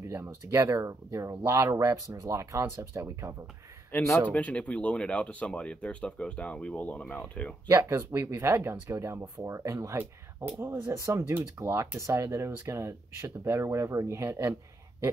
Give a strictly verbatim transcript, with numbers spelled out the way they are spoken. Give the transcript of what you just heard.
Do demos together. There are a lot of reps and there's a lot of concepts that we cover. So- And not to mention, if we loan it out to somebody, if their stuff goes down, we will loan them out too. So. Yeah, because we, we've had guns go down before, and like, what was it? Some dude's Glock decided that it was gonna shit the bed or whatever, and you had and it,